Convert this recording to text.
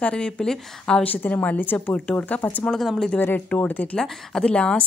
കറിവേപ്പിലയും ആവശ്യത്തിന് മല്ലിച്ചപ്പ് ഇട്ട് കൊടുക്കുക. പച്ചമുളക് നമ്മൾ ഇതുവരെ ഇട്ട് കൊടുത്തിട്ടില്ല, അത് ലാസ്റ്റ്.